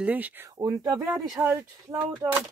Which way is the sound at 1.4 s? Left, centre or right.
Right.